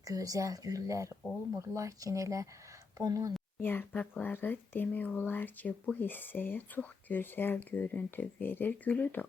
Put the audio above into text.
Gözəl güllər olmur, lakin elə bunun yarpaqları demək olar ki, bu hissəyə çox gözəl görüntü verir. Gülü də.